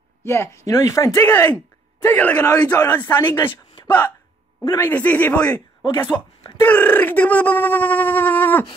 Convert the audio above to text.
Yeah, you know your friend Dingaling! Dingaling, I know you don't understand English, but I'm gonna make this easier for you. Well, guess what?